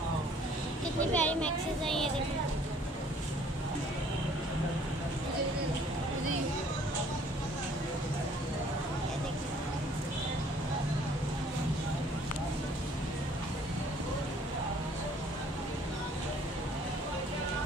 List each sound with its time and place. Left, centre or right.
1.1 s a child's voice: centre